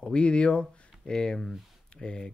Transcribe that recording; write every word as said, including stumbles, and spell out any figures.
Ovidio, eh, eh,